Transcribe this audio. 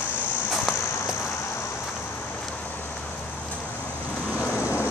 (no speech)